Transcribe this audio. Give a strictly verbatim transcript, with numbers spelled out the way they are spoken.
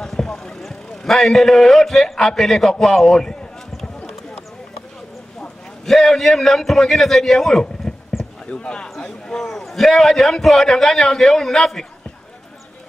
Maendeleo yote apeleka kwao ole. Leo nyie mna mtu mwingine zaidi ya huyo? Leo aje mtu awadanganya, ambie huyu mnafiki.